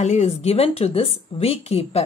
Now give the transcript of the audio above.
Value is given to this weak keeper.